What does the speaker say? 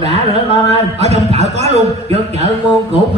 Đã nữa con ơi. Ở trong chợ có luôn. Vô chợ mua củ.